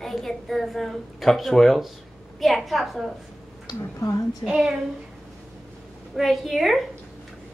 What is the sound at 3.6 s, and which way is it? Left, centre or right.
Speech, left.